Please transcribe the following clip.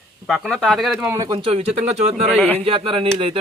పక్కన తాతగారు అయితే మమ్మల్ని కొంచెం విచిత్రంగా చూస్తున్నారు, ఏం చేస్తున్నారు అని. అయితే.